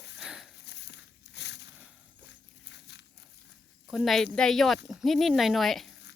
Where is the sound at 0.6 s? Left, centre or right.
Left.